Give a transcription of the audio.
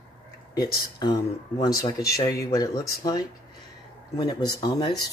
It's one so I could show you what it looks like when it was almost